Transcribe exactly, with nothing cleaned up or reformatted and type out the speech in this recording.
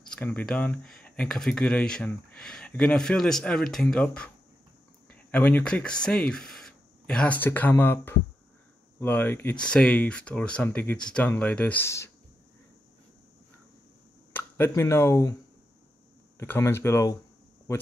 It's gonna be done. And configuration. You're gonna fill this everything up, and when you click save, it has to come up like it's saved or something, it's done like this. Let me know the comments below.